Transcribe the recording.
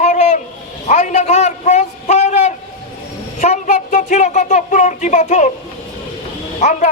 Aynaghor cross ফায়ারের সাম্রাজ্য ছিল গত 15টি বছর। আমরা।